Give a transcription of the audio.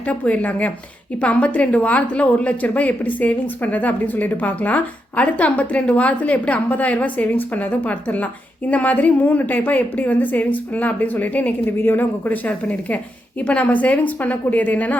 போயிடலாங்க. இப்போ 52 வாரத்தில் 1 லட்ச ரூபாய் எப்படி சேவிங்ஸ் பண்ணுறது அப்படின்னு சொல்லிட்டு பார்க்கலாம். அடுத்த 52 வாரத்தில் எப்படி 50,000 ரூபாய் சேவிங்ஸ் பண்ணதும் பார்த்துடலாம். இந்த மாதிரி 3 டைப்பாக எப்படி வந்து சேவிங்ஸ் பண்ணலாம் அப்படின்னு சொல்லிட்டு இன்றைக்கி இந்த வீடியோவில் உங்கள் கூட ஷேர் பண்ணியிருக்கேன். இப்போ நம்ம சேவிங்ஸ் பண்ணக்கூடியது என்னென்னா,